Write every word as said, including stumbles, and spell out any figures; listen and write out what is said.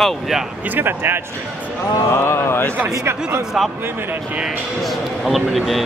Oh yeah, he's got that dad strength. Oh, he's got, he's got dude's unstoppable. Unlimited gains. Unlimited gains.